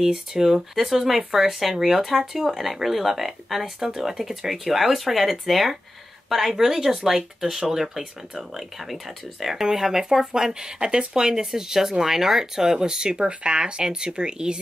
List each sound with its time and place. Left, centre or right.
0.0 s speech: centre
11.3 s speech: centre
13.3 s speech: right
13.8 s speech: right